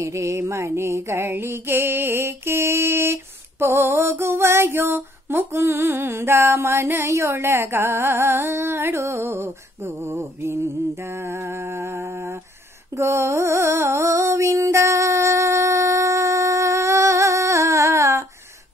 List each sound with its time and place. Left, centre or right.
0.0 s mantra: right
9.9 s mantra: right
11.5 s a sound: right